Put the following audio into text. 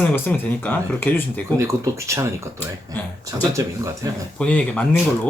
거 쓰면 되니까 그렇게 해주시면 되고. 근데 그것도 귀찮으니까 또. 예. 네. 장단점이 있는 것 같아요. 네, 본인에게 맞는 걸로.